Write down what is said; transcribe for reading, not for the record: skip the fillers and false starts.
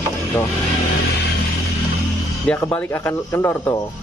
Tuh. Dia kebalik akan kendor tuh.